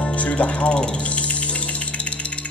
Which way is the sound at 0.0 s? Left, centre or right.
Left.